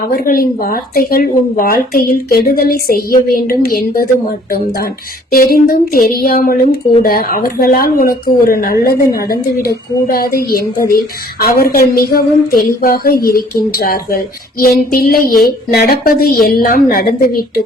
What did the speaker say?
அவர்களின் வார்த்தைகள் உன் வாழ்க்கையில் கெடுதலை செய்ய வேண்டும் என்பது மட்டும்தான். தெரிந்தும் தெரியாமலும் கூட அவர்களால் உனக்கு ஒரு நல்லது நடந்துவிடக் கூடாது என்பதில் அவர்கள் மிகவும் தெளிவாக இருக்கின்றார்கள். என் பிள்ளையே, நடப்பது எல்லாம் நடந்துவிட்டு.